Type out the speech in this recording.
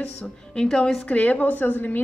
Isso? Então escreva os seus limites.